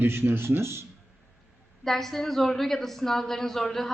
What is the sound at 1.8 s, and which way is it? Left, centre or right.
A woman's voice, centre.